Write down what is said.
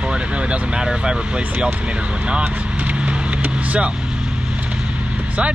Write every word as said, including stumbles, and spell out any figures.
For it, it really doesn't matter if I replace the alternator or not. So, side